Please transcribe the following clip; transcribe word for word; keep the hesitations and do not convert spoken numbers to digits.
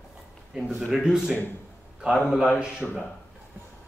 into the reducing caramelized sugar.